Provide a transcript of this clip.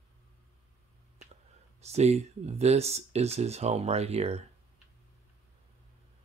See, this is his home right here.